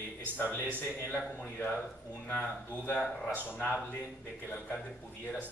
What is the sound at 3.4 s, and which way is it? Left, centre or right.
Speech, left.